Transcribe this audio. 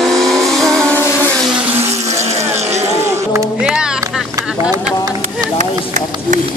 Ja. Die beiden waren gleich aktiv.